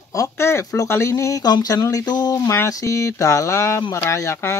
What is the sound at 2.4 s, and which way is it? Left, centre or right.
Speech, left.